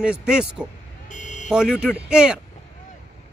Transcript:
इस देश को पॉल्यूटेड एयर।